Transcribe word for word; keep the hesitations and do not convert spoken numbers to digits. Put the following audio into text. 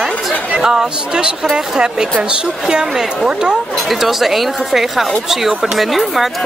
Als tussengerecht heb ik een soepje met wortel. Dit was de enige vega optie op het menu, maar het